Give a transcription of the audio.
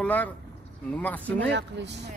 Nimasini Himoya qilish.